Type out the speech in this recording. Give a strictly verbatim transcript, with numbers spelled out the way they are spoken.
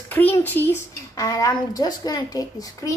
Cream cheese, and I'm just gonna take this cream.